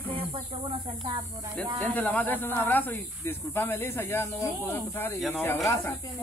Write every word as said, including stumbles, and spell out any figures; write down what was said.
Porque uno sentaba por allá. Dense la mano, dense un abrazo y disculpame, Elisa, ya no va a poder pasar y ya no se abrazan.